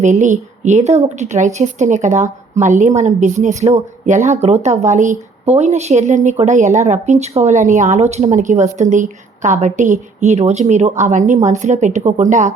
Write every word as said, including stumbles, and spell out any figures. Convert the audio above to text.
వెళ్ళి ఏదో ఒకటి ట్రై చేస్తేనే కదా మళ్ళీ మనం బిజినెస్లో ఎలా గ్రోత్ అవ్వాలి, పోయిన షేర్లన్నీ కూడా ఎలా రప్పించుకోవాలనే ఆలోచన మనకి వస్తుంది. కాబట్టి ఈరోజు మీరు అవన్నీ మనసులో పెట్టుకోకుండా.